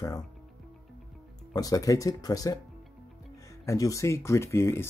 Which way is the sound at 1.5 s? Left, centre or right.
Centre.